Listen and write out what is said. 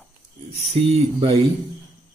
C by.